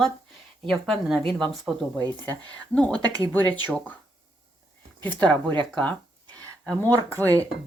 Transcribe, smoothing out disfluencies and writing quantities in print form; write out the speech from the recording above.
Я впевнена, він вам сподобається. Ну, отакий бурячок, півтора буряка, моркви.